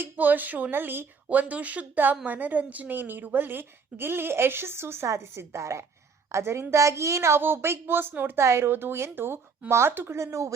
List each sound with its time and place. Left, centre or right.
0.2 s a woman's voice: right
6.3 s a woman's voice: right
7.4 s a woman's voice: right
8.4 s a woman's voice: right
9.6 s speech: right